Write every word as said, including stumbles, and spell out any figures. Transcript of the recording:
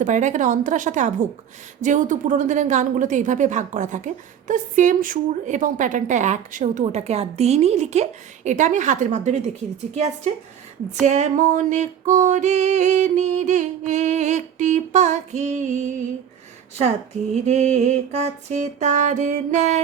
পারি না, এখানে অন্তরার সাথে আভোগ, যেহেতু পুরোনো দিনের গানগুলোতে এইভাবে ভাগ করা থাকে, তো সেম সুর এবং প্যাটার্নটা এক, সেহেতু ওটাকে আর দিইনি লিখে, এটা আমি হাতের মাধ্যমে দেখিয়ে দিচ্ছি। কি আসছে? যেমন করে নিরে একটি পাখি সাথীরে কাছে তার।